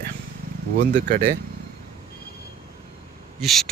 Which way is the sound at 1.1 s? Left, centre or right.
Right.